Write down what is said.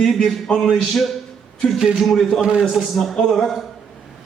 Bir anlayışı Türkiye Cumhuriyeti Anayasası'na alarak.